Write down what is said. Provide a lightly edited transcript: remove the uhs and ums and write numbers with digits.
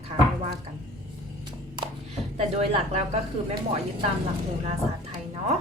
คะไม่ว่ากัน แต่โดยหลักแล้วก็คือแม่หมอยึดตามหลักโหราศาสตร์ไทยเนาะ